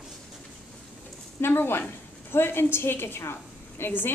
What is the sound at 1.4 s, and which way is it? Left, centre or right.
A woman's voice, left.